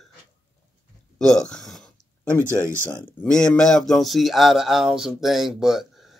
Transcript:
Look, let me tell you something. Me and Math don't see eye to eye on some things, but